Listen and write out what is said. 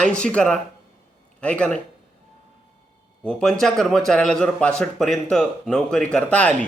80 करा, आहे का नाही? ओपनच्या कर्मचाऱ्याला जर 65पर्यंत नोकरी करता आली.